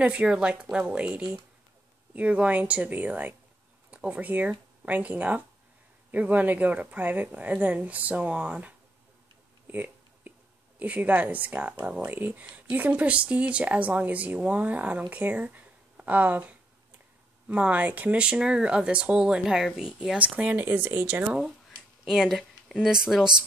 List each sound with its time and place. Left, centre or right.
0.0 s speech: right
9.7 s a sound: right
10.8 s speech: right
18.1 s speech: centre
20.2 s speech: right
21.2 s speech: centre